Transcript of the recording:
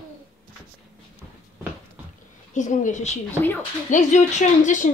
He's gonna get his shoes. We know. Let's do a transition.